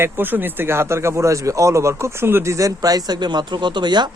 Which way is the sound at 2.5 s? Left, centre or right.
Right.